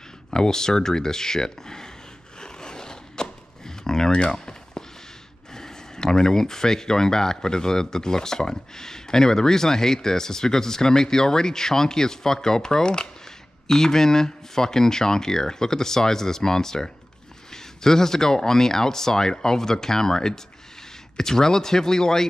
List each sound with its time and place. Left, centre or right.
0.3 s speech: left
2.4 s zipper: left
4.2 s speech: left
5.5 s speech: centre